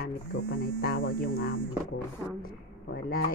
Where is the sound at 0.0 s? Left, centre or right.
Left.